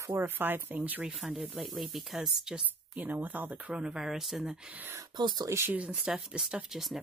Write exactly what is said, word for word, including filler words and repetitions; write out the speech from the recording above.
Four or five things refunded lately because just, you know, with all the coronavirus and the postal issues and stuff, the stuff just never.